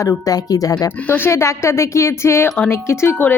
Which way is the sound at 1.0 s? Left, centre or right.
Left.